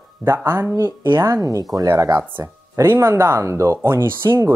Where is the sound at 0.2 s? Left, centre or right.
Right.